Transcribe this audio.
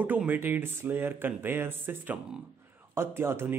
Automated slayer conveyor system, अत्याधुनिक।